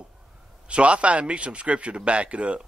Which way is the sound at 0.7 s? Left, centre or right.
Right.